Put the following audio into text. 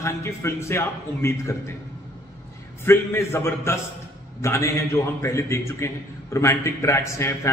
खान की फिल्म से आप उम्मीद करते हैं। फिल्म में जबरदस्त गाने हैं जो हम पहले देख चुके हैं, रोमांटिक ट्रैक्स हैं।